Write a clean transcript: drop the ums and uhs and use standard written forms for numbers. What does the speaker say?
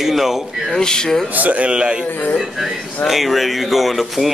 You know, Ain't shit. Something light. Ain't ready to go in the pool.